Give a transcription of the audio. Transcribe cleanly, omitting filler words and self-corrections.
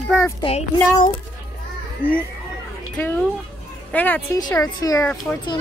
Birthday. No. Two. They got t-shirts here, 14.